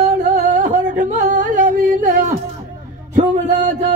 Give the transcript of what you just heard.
હરઠમાં આવીને સુમલા.